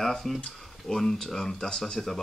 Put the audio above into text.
Und das, was jetzt aber